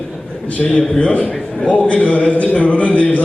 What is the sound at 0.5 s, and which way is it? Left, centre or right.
A man's voice, left.